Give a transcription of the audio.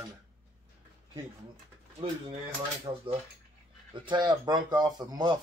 To keep from losing anything because the tab broke off the muffler.